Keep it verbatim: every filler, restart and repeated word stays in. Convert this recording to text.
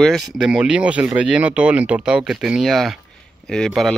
Pues demolimos el relleno, todo el entortado que tenía eh, para la